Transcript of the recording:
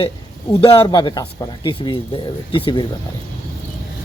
উদারভাবে কাজ করা টিসিবির ব্যাপারে।